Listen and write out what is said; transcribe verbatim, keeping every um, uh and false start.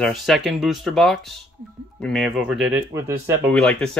Our second booster box. Mm-hmm. We may have overdid it with this set, but we like this set.